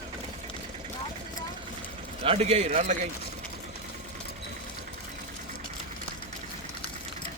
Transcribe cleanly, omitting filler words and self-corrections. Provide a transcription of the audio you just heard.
రాడ్డుకై రాళ్ళకై.